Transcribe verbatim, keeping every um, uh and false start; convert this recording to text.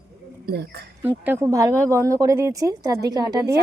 দেখ, মুখটা খুব ভালোভাবে বন্ধ করে দিয়েছি চারদিকে আটা দিয়ে।